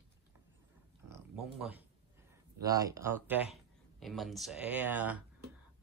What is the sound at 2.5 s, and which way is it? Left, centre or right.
Speech, centre.